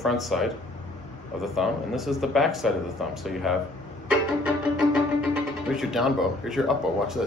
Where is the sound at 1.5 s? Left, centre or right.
Centre.